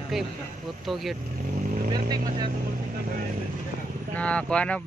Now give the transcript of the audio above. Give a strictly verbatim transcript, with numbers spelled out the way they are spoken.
Kay buto gyud. Na kuha na.